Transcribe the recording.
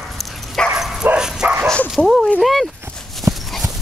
Good boy, Ben.